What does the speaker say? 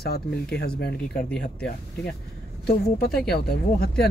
साथ मिलके हस्बैंड की कर दी हत्या, ठीक है। तो वो पता है क्या होता है, वो हत्या।